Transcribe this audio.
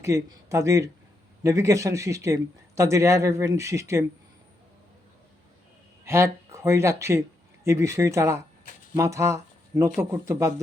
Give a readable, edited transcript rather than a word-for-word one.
তাদের navigation system, তাদের air system hack হয়ে যাচ্ছে, এ বিষয়ে তারা মাথা নত করতে বাধ্য।